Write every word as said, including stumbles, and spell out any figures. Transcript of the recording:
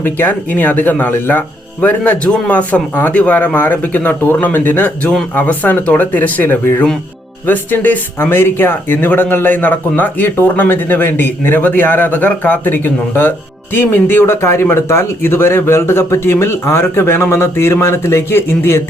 ആരംഭിക്കാൻ ഇനി അധികം നാളില്ല. വരുന്ന ജൂൺ മാസം ആദ്യവാരം ആരംഭിക്കുന്ന ടൂർണമെന്റിന് ജൂൺ അവസാനത്തോടെ തിരശ്ശീല വീഴും. വെസ്റ്റ് ഇൻഡീസ്, അമേരിക്ക എന്നിവിടങ്ങളിലായി നടക്കുന്ന ഈ ടൂർണമെന്റിന് വേണ്ടി നിരവധി ആരാധകർ കാത്തിരിക്കുന്നുണ്ട്. ടീം ഇന്ത്യയുടെ കാര്യമെടുത്താൽ ഇതുവരെ വേൾഡ് കപ്പ് ടീമിൽ ആരൊക്കെ വേണമെന്ന തീരുമാനത്തിലേക്ക് ഇന്ത്യ.